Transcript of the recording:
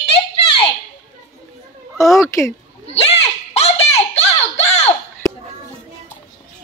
Destroyed. Okay. Yes. Okay. Go, go.